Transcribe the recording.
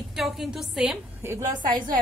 এটাও কিন্তু সেম, এগুলোর সাইজও।